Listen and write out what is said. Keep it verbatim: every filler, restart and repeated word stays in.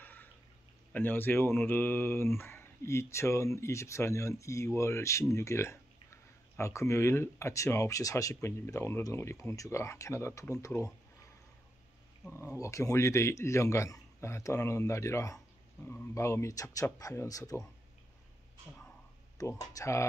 안녕하세요. 오늘은 이천이십사 년 이월 십육 일 아, 금요일 아침 아홉 시 사십 분입니다. 오늘은 우리 공주가 캐나다 토론토로 어, 워킹 홀리데이 일 년간 아, 떠나는 날이라 어, 마음이 착잡하면서도 어, 또 잘.